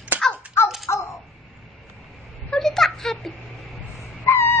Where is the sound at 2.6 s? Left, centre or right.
Centre.